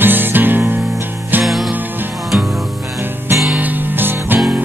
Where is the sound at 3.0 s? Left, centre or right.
Right.